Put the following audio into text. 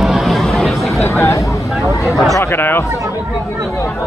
The crocodile.